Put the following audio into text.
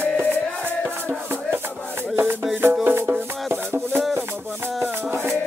Ay, el negrito lo que mata, culebra mapaná.